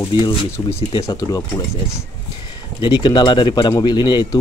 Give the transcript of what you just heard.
Mobil Mitsubishi T120 SS. Jadi kendala daripada mobil ini yaitu